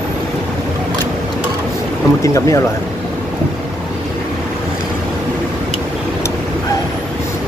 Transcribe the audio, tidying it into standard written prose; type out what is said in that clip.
เอามากินกับนี่อร่อย